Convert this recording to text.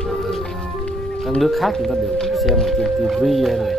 Các nước khác chúng ta đều xem ở trên TV hay là.